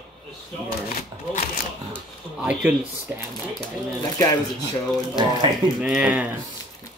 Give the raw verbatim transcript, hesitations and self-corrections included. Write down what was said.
Man. I couldn't stand that guy, man. That guy was a cho and Man.